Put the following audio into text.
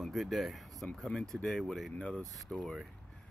Good day. So I'm coming today with another story.